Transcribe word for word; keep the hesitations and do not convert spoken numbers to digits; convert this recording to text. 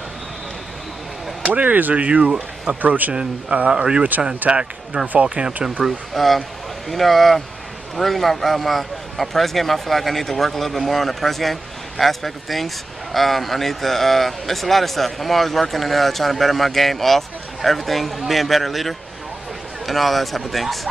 What areas are you approaching, uh, are you trying to attack during fall camp to improve? Um, you know, uh, really my, uh, my, my press game, I feel like I need to work a little bit more on the press game aspect of things. Um, I need to, uh, it's a lot of stuff. I'm always working and uh, trying to better my game off everything, being a better leader, and all that type of things.